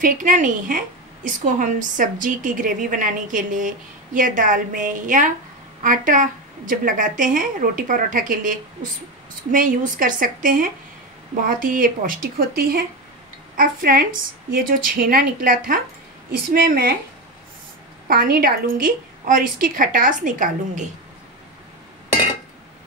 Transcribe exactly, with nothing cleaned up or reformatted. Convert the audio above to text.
फेंकना नहीं है। इसको हम सब्जी की ग्रेवी बनाने के लिए या दाल में या आटा जब लगाते हैं रोटी परोठा के लिए उस उसमें यूज़ कर सकते हैं। बहुत ही ये पौष्टिक होती है। अब फ्रेंड्स, ये जो छेना निकला था इसमें मैं पानी डालूंगी और इसकी खटास निकालूंगी।